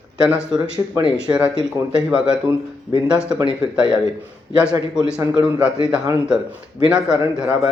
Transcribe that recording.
त्यांना सुरक्षितपणे शहरातील कोणत्याही भागातून बिनधास्तपणे फिरता यावे, यासाठी पोलिसांकडून रात्री 10 नंतर विनाकारण घराबाहेर.